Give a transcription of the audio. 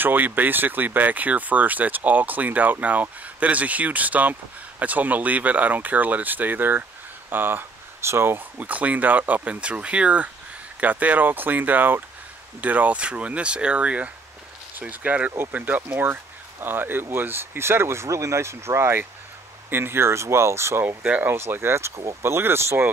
Show you basically back here first. That's all cleaned out now. That is a huge stump. I told him to leave it. I don't care, let it stay there. So we cleaned out up and through here, got that all cleaned out, did all through in this area. So he's got it opened up more. He said it was really nice and dry in here as well. So that I was like, that's cool. But look at the soil.